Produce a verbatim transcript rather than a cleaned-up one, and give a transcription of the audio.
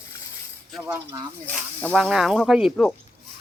ระวังน้ำเนี่ยน้ำ ระวังน้ำค่อยๆหยิบลูก